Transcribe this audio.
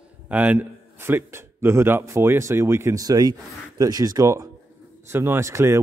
And flipped the hood up for you so we can see that she's got some nice clear